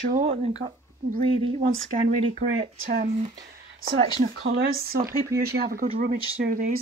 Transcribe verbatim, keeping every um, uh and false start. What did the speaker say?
And they've got really, once again, really great um, selection of colours. So people usually have a good rummage through these.